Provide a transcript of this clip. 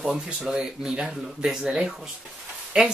Poncio solo de mirarlo desde lejos. El